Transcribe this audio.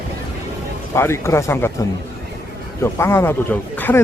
파리 크라상 같은 저 빵 하나도 저 칼에.